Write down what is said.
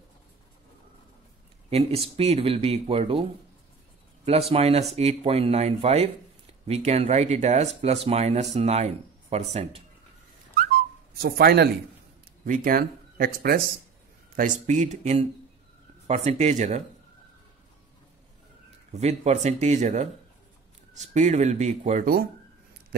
In speed will be equal to plus minus 8.95. We can write it as plus minus 9%. So finally, we can express the speed in percentage error. With percentage error, speed will be equal to the